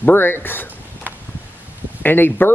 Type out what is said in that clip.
Bricks and a